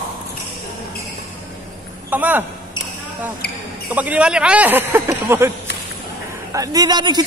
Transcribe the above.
Mama. Kau bagi dia balik ah. Dia dah ada.